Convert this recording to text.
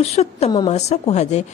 ପୁରୁଷୋତ୍ତମ ମାସ କୁହାଯାଏ।